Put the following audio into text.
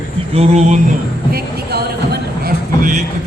ವ್ಯಕ್ತಿ ಗೌರವವನ್ನು, ವ್ಯಕ್ತಿ ಗೌರವವನ್ನು, ರಾಷ್ಟ್ರದ ಏಕತೆ.